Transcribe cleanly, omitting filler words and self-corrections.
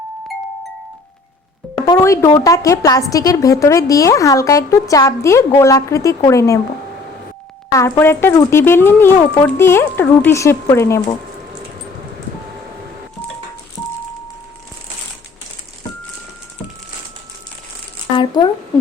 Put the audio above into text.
তারপর ওই ডোটাকে প্লাস্টিকের ভেতরে দিয়ে হালকা একটু চাপ দিয়ে গোল আকৃতি করে নেব। তারপর একটা রুটি বেলনি নিয়ে ওপর দিয়ে একটা রুটি শেপ করে নেব। তারপর।